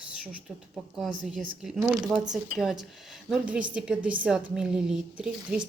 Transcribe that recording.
Що ж тут показує? 0,25, 0,250 мл,